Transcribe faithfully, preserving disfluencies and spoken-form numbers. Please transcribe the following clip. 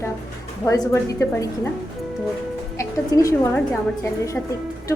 Voice over দিতে পারি কিনা। তো একটা জিনিসই বলার যে আমার চ্যানেলের সাথে একটু।